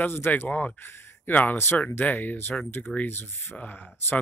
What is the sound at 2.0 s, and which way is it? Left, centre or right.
Speech, left.